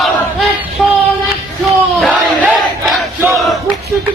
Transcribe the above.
Action, action, direct action.